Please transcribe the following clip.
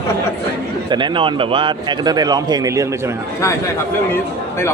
แต่แน่นอนแบบว่าแอคก็ได้ร้องเพลงในเรื่องด้วยใช่ไหมครับ ใช่ใช่ครับ เรื่องนี้ได้ร้อง